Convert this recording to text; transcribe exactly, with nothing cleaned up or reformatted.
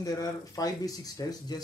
There are five basic steps. Just